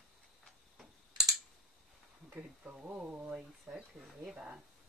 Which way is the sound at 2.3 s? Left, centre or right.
Centre.